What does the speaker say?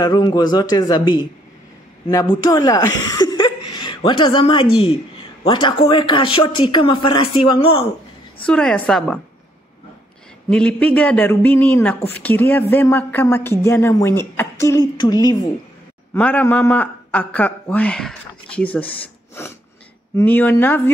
Nguo zote za Bi na Butola. Watazamaji watakoweka shoti kama farasi wa ng'ong. Sura ya 7. Nilipiga darubini na kufikiria vema kama kijana mwenye akili tulivu. Mara mama aka... Jesus. Nionavyo.